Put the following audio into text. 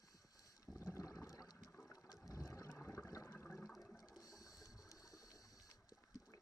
(no speech)